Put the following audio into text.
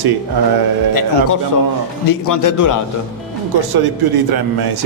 Sì, Un corso di quanto è durato? Un corso di più di 3 mesi.